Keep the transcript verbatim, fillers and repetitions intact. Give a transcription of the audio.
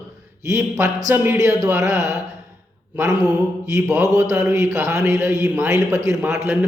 ఈ పచ్చ మీడియా ద్వారా మనము ఈ బాగోతాలు, ఈ కహానీలు, ఈ మాయల పకీర్ మాటలన్నీ.